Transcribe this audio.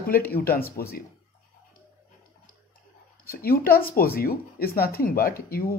Calculate U transpose U. So U transpose U is nothing but U